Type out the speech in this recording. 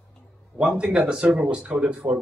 One thing that the server was coded for